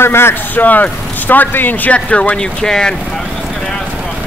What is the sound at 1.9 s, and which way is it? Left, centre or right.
Speech, centre.